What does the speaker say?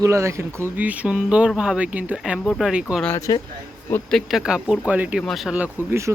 এগুলো দেখেন খুবই সুন্দরভাবে কিন্তু এমব্রয়ডারি করা আছে। প্রত্যেকটা কাপড় কোয়ালিটি মাশাআল্লাহ খুবই সুন্দর।